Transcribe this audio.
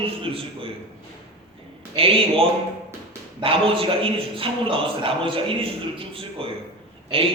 수들을 쓸 거예요. A1 나머지가 1인 수, 3으로 나눴을 때 나머지가 1인 수들을 쭉 쓸 거예요.